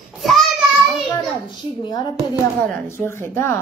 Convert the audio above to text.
სად არის? აღარ არის შიგნი, არაფერი აღარ არის, ვერ ხედავ?